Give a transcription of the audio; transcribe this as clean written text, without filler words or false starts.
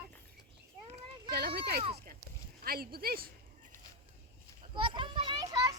তেলা হইতে আইছিস কেন? আইল বুঝিস? প্রথমবার।